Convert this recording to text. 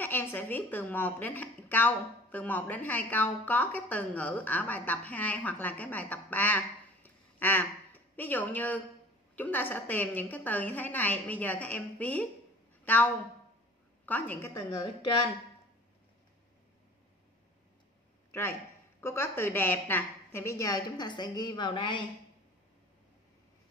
Các em sẽ viết từ 1 đến 2 câu, từ 1 đến 2 câu có cái từ ngữ ở bài tập 2 hoặc là cái bài tập 3. Ví dụ như chúng ta sẽ tìm những cái từ như thế này. Bây giờ các em viết câu có những cái từ ngữ trên. Rồi, cô có từ đẹp nè, thì bây giờ chúng ta sẽ ghi vào đây.